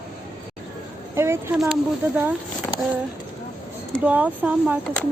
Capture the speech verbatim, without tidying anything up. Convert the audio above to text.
Evet, hemen burada da e, Doğal San markasının